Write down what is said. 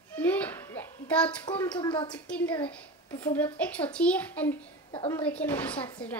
Nu, dat komt omdat de kinderen, bijvoorbeeld ik zat hier en de andere kinderen zaten daar.